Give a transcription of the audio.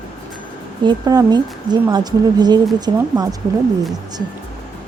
এরপর আমি যে মাছগুলো ভেজে রেখেছিলাম মাছগুলো দিয়ে দিচ্ছি।